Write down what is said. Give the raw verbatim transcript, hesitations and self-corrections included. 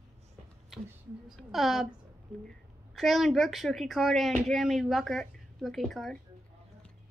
Uh, Treylon Burks rookie card and Jeremy Ruckert rookie card.